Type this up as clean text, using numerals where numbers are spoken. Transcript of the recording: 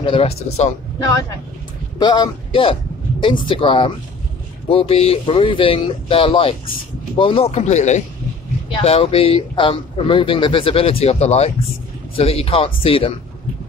Know the rest of the song. No, I don't. But yeah, Instagram will be removing their likes. Well, not completely. Yeah. They'll be removing the visibility of the likes so that you can't see them.